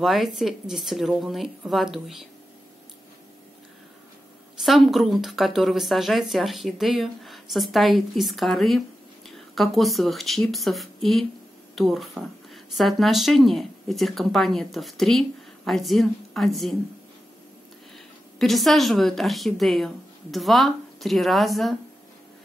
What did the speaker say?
Дистиллированной водой. Сам грунт, в который вы сажаете орхидею, состоит из коры, кокосовых чипсов и торфа. Соотношение этих компонентов 3, 1, 1. Пересаживают орхидею 2-3 раза.